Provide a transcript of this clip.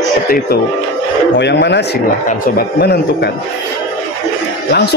Seperti itu. Mau yang mana silahkan sobat menentukan. Langsung.